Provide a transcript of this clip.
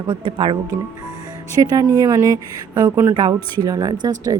করতে পারবো কি না, সেটা নিয়ে মানে কোনো ডাউট ছিল না। জাস্ট।